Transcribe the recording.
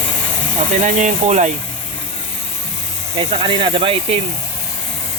O, tingnan nyo yung kulay. Kaysa kanina, diba itim?